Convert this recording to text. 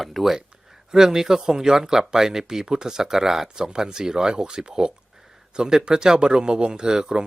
ด้วย เรื่องนี้ก็คงย้อนกลับไปในปีพุทธศักราช 2466 สมเด็จพระเจ้าบรมวงศ์เธอกรม